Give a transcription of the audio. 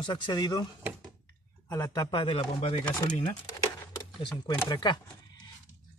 Hemos accedido a la tapa de la bomba de gasolina que se encuentra acá.